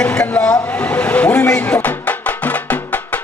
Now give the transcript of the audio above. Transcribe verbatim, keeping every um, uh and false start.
உரிமை.